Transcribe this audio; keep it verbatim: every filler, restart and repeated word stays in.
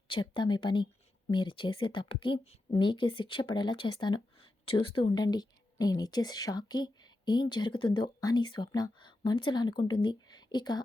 చెప్తా మీ పని. మీరు చేసే తప్పుకి మీకే శిక్ష పడేలా చేస్తాను. చూస్తూ ఉండండి, నేను ఇచ్చే షాక్కి ఏం జరుగుతుందో అని స్వప్న మనసులో అనుకుంటుంది. ఇక.